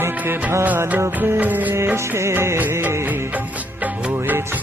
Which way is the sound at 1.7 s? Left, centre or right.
Right.